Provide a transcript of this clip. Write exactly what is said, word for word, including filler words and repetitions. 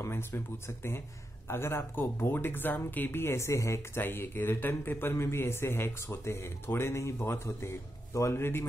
Comments में पूछ सकते हैं। अगर आपको बोर्ड एग्जाम के भी ऐसे हैक चाहिए कि रिटन पेपर में भी ऐसे हैक्स होते हैं, थोड़े नहीं बहुत होते हैं, तो ऑलरेडी।